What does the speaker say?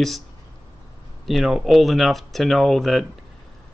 Least, old enough to know that.